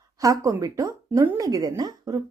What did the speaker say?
ಹಾಕ್ಕೊಂಡ್ಬಿಟ್ಟು ನುಣ್ಣಗಿದನ್ನು.